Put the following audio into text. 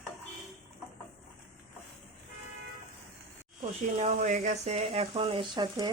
কষিয়ে নেওয়া হয়ে গেছে। এখন এর সাথে